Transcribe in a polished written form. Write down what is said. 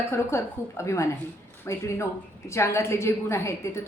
खरोखर खूप अभिमान आहे. मैत्रिणींनो, तिच्या अंगातले जे गुण आहेत ते तर.